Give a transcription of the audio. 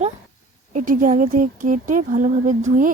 এটিকে আগে থেকে কেটে ভালোভাবে ধুয়ে।